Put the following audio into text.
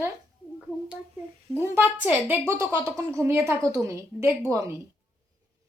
ঘুম পাচ্ছে। ঘুম পাচ্ছে? দেখবো তো কতক্ষণ ঘুমিয়ে থাকো তুমি, দেখবো আমি।